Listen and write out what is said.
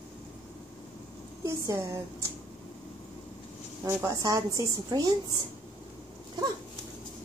Yes, sir. You want to go outside and see some friends? Come on.